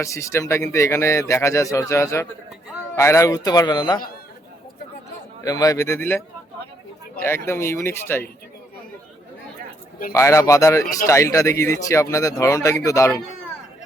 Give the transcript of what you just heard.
সিস্টেমটা কিন্তু এখানে দেখা যায় সচরাচর। পায়রা উঠতে পারবে না, না এরকম ভাবে বেঁধে দিলে একদম ইউনিক স্টাইল। পায়রা বাঁধার স্টাইলটা দেখিয়ে দিচ্ছি আপনাদের, ধরনটা কিন্তু দারুণ।